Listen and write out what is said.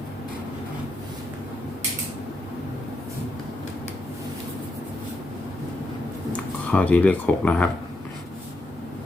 เข้าที่เลข6นะครับ